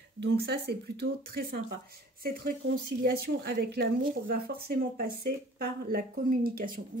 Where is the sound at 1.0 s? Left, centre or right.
Right.